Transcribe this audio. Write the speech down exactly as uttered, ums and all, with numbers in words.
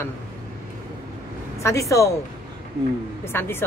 Santi song. Hmm. Santi song.